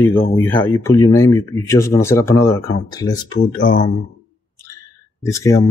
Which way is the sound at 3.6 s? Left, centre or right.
Left.